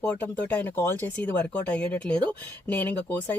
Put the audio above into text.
పోవటంతో ఆయన కాల్ చేసి ఇది వర్కౌట్ అయ్యేటట్లేదు, నేను ఇంకా కోసై.